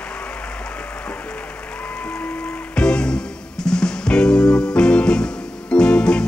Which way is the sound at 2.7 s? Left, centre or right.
Centre.